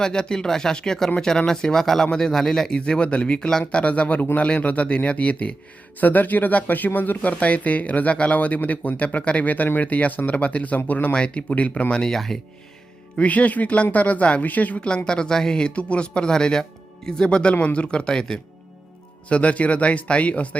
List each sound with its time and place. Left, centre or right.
0.0 s speech: centre
2.7 s speech: centre; by 11.1 s left
11.1 s speech: left
13.1 s speech: left
14.8 s speech: centre
19.3 s speech: left